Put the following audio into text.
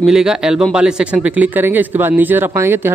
मिलेगा, एल्बम वाले सेक्शन पे क्लिक करेंगे। इसके बाद नीचे तरफ आएंगे तो यहाँ।